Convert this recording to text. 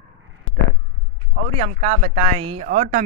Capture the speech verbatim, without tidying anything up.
और हम का बताई और त।